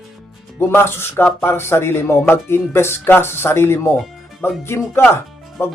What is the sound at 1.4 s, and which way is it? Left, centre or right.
Speech, left.